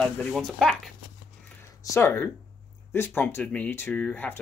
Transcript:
That he wants it back. So this prompted me to have to